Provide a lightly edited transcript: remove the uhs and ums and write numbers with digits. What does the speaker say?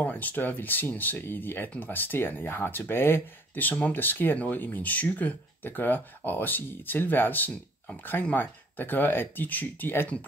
En større velsignelse i de 18 resterende, jeg har tilbage. Det er som om, der sker noget i min psyke, der gør, og også i tilværelsen omkring mig, der gør, at de 18